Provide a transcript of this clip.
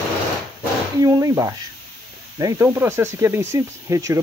e um lá embaixo, né? Então o processo aqui é bem simples, retira.